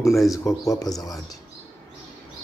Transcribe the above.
Kwa kuwapa zawadi.